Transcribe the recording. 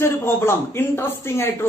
ഒരു problem, interesting ആയിട്ടുള്ള.